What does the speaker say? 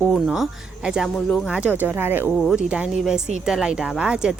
အိုးနော်။အဲကြောင့်မို့လို့ငါးကြော်ကြော်ထားတဲ့အိုးကိုဒီတိုင်းလေးပဲဆီသတ်လိုက်တာပါ။ကြက်။